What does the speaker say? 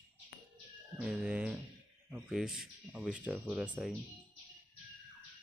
এই যে অফিসটার পুরো সাইন।